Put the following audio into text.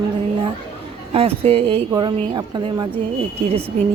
আলহামদুলিল্লাহ। আজকে এই গরমে আপনাদের মাঝে একটি রেসিপি নিয়ে।